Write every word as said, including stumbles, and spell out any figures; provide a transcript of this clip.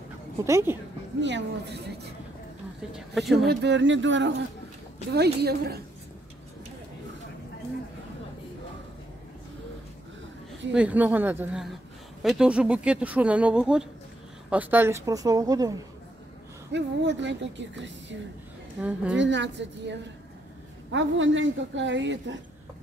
Вот эти? Не, вот эти. Вот эти. Почему? Чего недорого. Два евро. Ну, их много надо, наверное. Это уже букеты что, на Новый год? Остались с прошлого года? И вот, глянь, какие красивые. Угу. двенадцать евро. А вон, глянь, какая это.